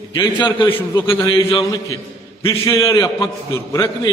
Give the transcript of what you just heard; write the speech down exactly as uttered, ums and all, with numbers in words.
Genç arkadaşımız o kadar heyecanlı ki bir şeyler yapmak istiyor. Bırakın.